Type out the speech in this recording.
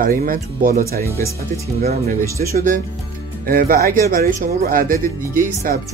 برای من تو بالاترین قسمت tuner هم نوشته شده و اگر برای شما رو عدد دیگه ای ثبت.